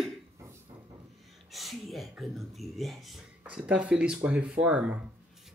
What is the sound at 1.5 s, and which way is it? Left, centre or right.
A woman's voice, centre.